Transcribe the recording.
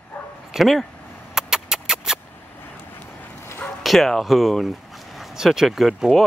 Come here. Calhoun. Such a good boy.